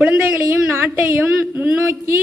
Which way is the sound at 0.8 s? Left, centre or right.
Right.